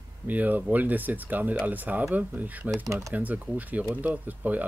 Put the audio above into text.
Wir wollen das jetzt gar nicht alles haben. Ich schmeiß mal das ganze Kruscht hier runter. Das brauche ich.